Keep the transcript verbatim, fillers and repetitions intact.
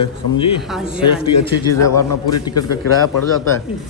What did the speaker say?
समझी? हाँ जी, हाँ जी। सेफ्टी अच्छी चीज़ है, वरना पूरी टिकट का किराया पड़ जाता है।